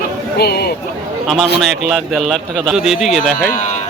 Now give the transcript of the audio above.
আমার মনে হয় 1 লাখ 1.5 লাখ টাকা দাম। যদি এদিকে দেখাই।